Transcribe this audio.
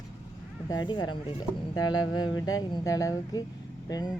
தடி வர முடியல. இந்த அளவை விட இந்த அளவுக்கு 2.